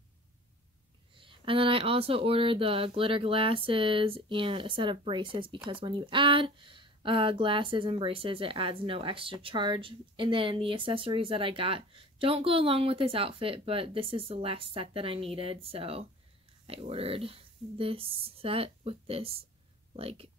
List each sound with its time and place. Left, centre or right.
1.1 s speech: right